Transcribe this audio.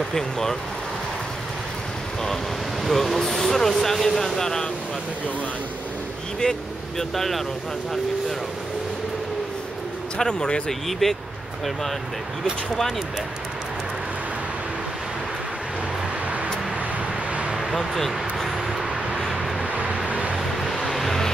쇼핑몰. 그 옥수수를 싸게 산 사람 같은 경우는 한 200 몇 달러로 산 사람이 있더라고. 잘은 모르겠어. 200 얼마인데, 200 초반인데. 아무튼.